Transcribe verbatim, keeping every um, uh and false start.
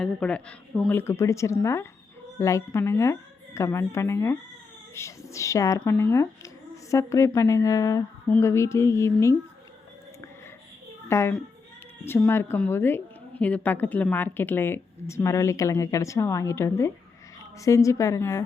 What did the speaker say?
அது கூட உங்களுக்கு பிடிச்சிருந்தா லைக் பண்ணுங்கள், கமெண்ட் பண்ணுங்கள், ஷேர் பண்ணுங்கள், சப்ஸ்கிரைப் பண்ணுங்கள். உங்கள் வீட்லேயும் ஈவினிங் டைம் சும்மா இருக்கும்போது இது பக்கத்தில் மார்க்கெட்டில் மரவள்ளி கிழங்கு கிடச்சா வாங்கிட்டு வந்து செஞ்சு பாருங்கள்.